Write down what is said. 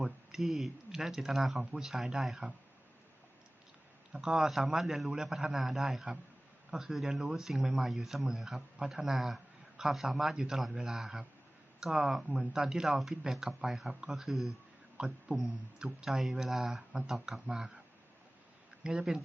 ทที่และเจตนาของผู้ใช้ได้ครับ แล้วก็สามารถเรียนรู้และพัฒนาได้ครับ ก็คือเรียนรู้สิ่งใหม่ ๆ อยู่เสมอครับ พัฒนาความสามารถอยู่ตลอดเวลาครับ ก็เหมือนตอนที่เรา feedback กลับไปครับ ก็คือกดปุ่มถูกใจเวลามันตอบกลับมาครับนี่จะเป็น